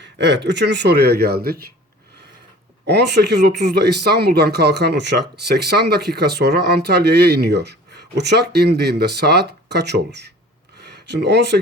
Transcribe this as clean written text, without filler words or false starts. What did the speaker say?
Evet, üçüncü soruya geldik. 18.30'da İstanbul'dan kalkan uçak 80 dakika sonra Antalya'ya iniyor. Uçak indiğinde saat kaç olur? Şimdi 18.